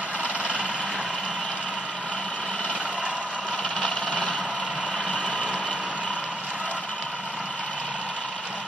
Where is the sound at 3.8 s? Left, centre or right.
Left.